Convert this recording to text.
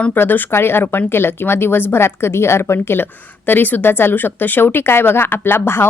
प्रदोषकाळी अर्पण केलं किंवा दिवसभरात कधीही अर्पण केलं तरीसुद्धा चालू शकतं. शेवटी काय बघा, आपला भाव.